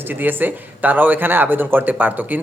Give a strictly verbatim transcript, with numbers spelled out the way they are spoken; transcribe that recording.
দিয়েছে, তারাও এখানে আবেদন করতে পারতো, কিন্তু।